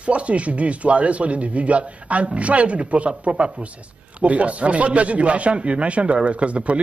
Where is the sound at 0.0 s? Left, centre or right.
Right.